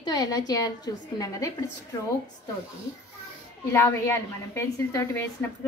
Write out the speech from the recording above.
ఎలా చేయాలో చూసుకున్నాం కదా. ఇప్పుడు స్ట్రోక్స్ తోటి ఇలా వేయాలి. మనం పెన్సిల్ తోటి వేసినప్పుడు.